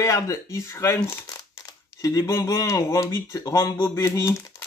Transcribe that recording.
Weird Ice Creams. C'est des bonbons Rambit Rambo Berry.